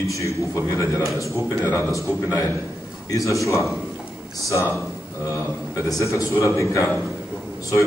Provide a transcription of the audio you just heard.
Ići u formiranje radne skupine. Radna skupina je izašla sa 50 suradnika s ovim.